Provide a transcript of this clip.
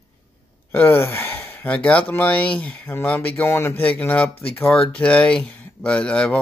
I got the money. I'm going to be going and picking up the card today, but I've